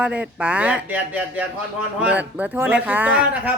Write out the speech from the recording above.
ได้ป๋า แดดแดดแดดแดดฮ้อนฮ้อนฮ้อน เบอร์โทรนะคะ เบอร์ติดต่อนะครับ